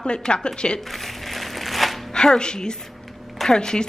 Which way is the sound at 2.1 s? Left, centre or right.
Left.